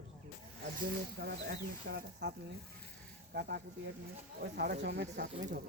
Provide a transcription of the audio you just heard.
আর 2 minute কাটাটা, 1 minute কাটাটা 7 minute, কাটাকুটি 1 মিনিট, ওই 6.5 মিনিট 7 মিনিট হবে।